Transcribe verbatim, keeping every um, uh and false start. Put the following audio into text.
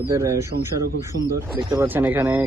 ওদের আহ, সংসারও খুব সুন্দর দেখতে পাচ্ছেন এখানে।